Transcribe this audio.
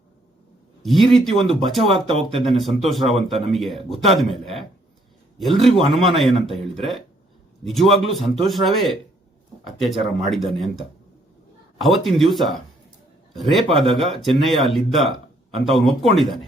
ಈ ರೀತಿ ಒಂದು ಬಚಾವಾಗ್ತಾ ಹೋಗ್ತಾ ಇದ್ದಾನೆ ಸಂತೋಷ್ ರಾವ್ ಅಂತ ನಮಗೆ ಗೊತ್ತಾದ ಮೇಲೆ ಎಲ್ರಿಗೂ ಅನುಮಾನ ಏನಂತ ಹೇಳಿದ್ರೆ, ನಿಜವಾಗ್ಲೂ ಸಂತೋಷ್ ರಾವೇ ಅತ್ಯಾಚಾರ ಮಾಡಿದ್ದಾನೆ ಅಂತ. ಅವತ್ತಿನ ದಿವಸ ರೇಪ್ ಆದಾಗ ಚೆನ್ನಯ್ಯ ಅಲ್ಲಿದ್ದ ಅಂತ ಅವನು ಒಪ್ಕೊಂಡಿದ್ದಾನೆ.